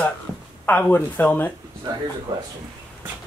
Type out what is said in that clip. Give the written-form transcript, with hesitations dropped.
I wouldn't film it. So now here's a question.